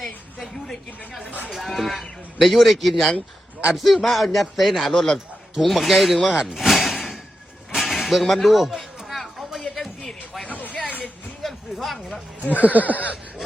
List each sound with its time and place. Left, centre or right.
0.0 s a woman's voice: centre
6.5 s slam: centre
7.8 s a sound: centre
10.4 s vehicle: left
11.4 s a sound: centre
12.5 s speech: left